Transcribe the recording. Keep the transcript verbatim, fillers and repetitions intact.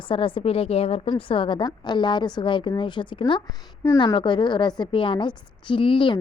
റെസിപ്പിയിലേക്ക് ഏവർക്കും സ്വാഗതം. എല്ലാവരും സുഖമായിരിക്കുന്നു വിശ്വസിക്കുന്നു. ഇന്ന് നമ്മൾക്കൊരു റെസിപ്പിയാണ് ചില്ലി.